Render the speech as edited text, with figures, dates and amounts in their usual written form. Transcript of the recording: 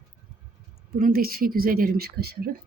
Bunun da içi güzel erimiş kaşarı.